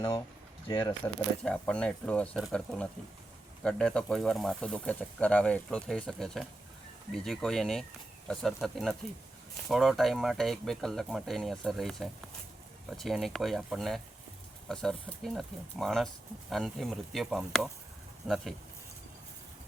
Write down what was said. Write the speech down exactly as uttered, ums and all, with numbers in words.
એનો ઝેર અસર કરે છે, આપણને એટલું અસર કરતું નથી. કરડે તો કોઈ વાર માથું દુખે, ચક્કર આવે એટલું થઈ શકે છે, બીજી કોઈ એની અસર થતી નથી. થોડો ટાઈમ માટે, એક બે કલાક માટે એની અસર રહી છે, પછી એની કોઈ આપણને અસર થતી નથી. માણસ આનાથી મૃત્યુ પામતો નથી.